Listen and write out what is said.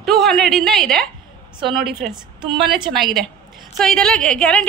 200 ಇಂದ ಇದೆ. ಸೊ ನೋಡಿ ಫ್ರೆಂಡ್ಸ್, ತುಂಬಾನೇ ಚೆನ್ನಾಗಿದೆ. ಸೊ ಇದೆಲ್ಲ ಗ್ಯಾರಂಟಿ.